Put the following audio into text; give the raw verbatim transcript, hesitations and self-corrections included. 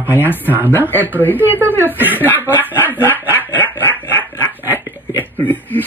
Palhaçada. É proibido, meu filho. O que eu posso fazer?